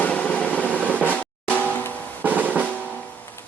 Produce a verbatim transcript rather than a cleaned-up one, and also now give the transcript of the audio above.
(no speech)